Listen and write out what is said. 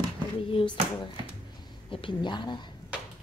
that we used for a piñata.